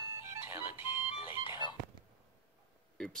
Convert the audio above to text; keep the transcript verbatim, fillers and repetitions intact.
Eternity later. Oops.